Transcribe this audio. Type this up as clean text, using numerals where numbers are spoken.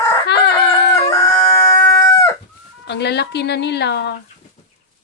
Hi! Ang lalaki na nila.